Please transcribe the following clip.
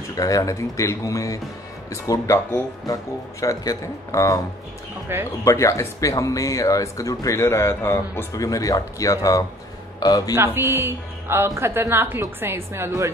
चुका है and I think Telugu में इसको डाको डाको शायद कहते हैं। बट या इस पे हमने इसका जो ट्रेलर आया था उस पर भी हमने रिएक्ट किया था। काफी खतरनाक लुक्स हैं इसमें अल्लू।